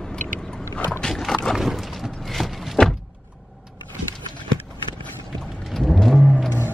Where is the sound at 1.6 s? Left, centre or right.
Centre.